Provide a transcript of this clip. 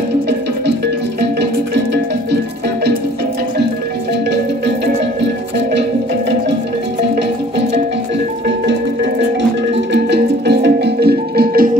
(no speech)